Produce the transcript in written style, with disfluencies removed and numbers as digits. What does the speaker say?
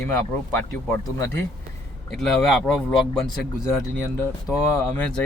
આપણું પાટિયું પડતું નથી, એટલે હવે આપણો વ્લોગ બનશે ગુજરાતીની અંદર. તો અમે જઈ.